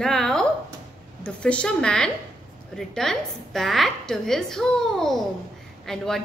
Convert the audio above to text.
Now, the fisherman returns back to his home. And what